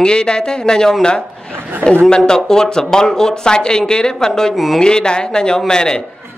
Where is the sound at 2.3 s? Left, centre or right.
Centre.